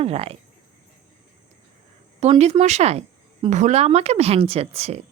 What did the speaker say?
রায়। পণ্ডিত মশাই, ভোলা আমাকে ভ্যাংচাচ্ছে।